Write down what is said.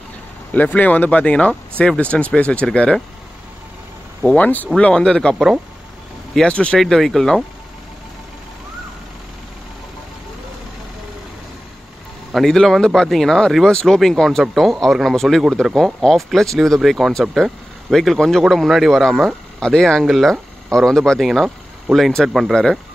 லெஃப்ட்லேயும் வந்து பார்த்தீங்கன்னா safe distance space வச்சுருக்காரு. இப்போ ஒன்ஸ் உள்ளே வந்ததுக்கப்புறம் he has to straight the vehicle now. And இதில் வந்து பார்த்தீங்கன்னா ரிவர்ஸ் ஸ்லோப்பிங் கான்செப்ட்டும் அவருக்கு நம்ம சொல்லி கொடுத்துருக்கோம். Off clutch leave the brake concept. Vehicle கொஞ்சம் கூட முன்னாடி வராமல் அதே ஆங்கிளில் அவர் வந்து பார்த்தீங்கன்னா உள்ளே இன்சர்ட் பண்ணுறாரு.